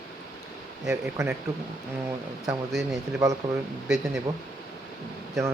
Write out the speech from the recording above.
এখন একটু চামচ দিয়ে নিয়ে ভালো করে ভেজে নেব, যেন।